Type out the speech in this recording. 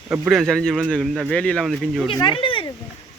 எப்படி சரிஞ்சு விழுந்து இந்த வேலியெல்லாம் வந்து பிஞ்சு விட்டு. கரண்ட் வருது.